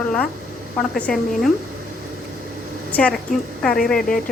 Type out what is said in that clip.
ഉള്ള ഉണക്കച്ചെമ്മീനും ചിരക്കും കറി റെഡി ആയിട്ടുണ്ട്.